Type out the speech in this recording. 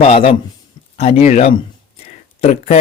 പാദം, അനിഴം,